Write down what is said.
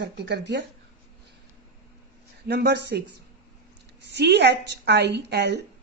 Circle कर दिया। Number 6, CHIL।